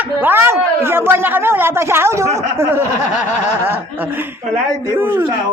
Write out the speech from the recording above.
Wow! Isang buwan na kami, wala pa sahod, oh. Wala, hindi uso sa.